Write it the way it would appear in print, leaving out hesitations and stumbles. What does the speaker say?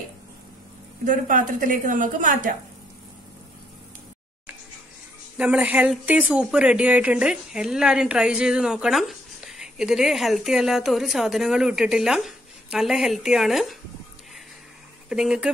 ഇതൊരു പാത്രത്തിലേക്ക് നമുക്ക് മാറ്റാം. നമ്മൾ healthy soup ready ആയിട്ടുണ്ട്. എല്ലാവരും ട്രൈ ചെയ്ത് നോക്കണം. ഇതിൽ ഹെൽത്തി അല്ലാത്ത ഒരു സാധനങ്ങളും ഇട്ടിട്ടില്ല, നല്ല ഹെൽത്തിയാണ്. അപ്പം നിങ്ങൾക്ക്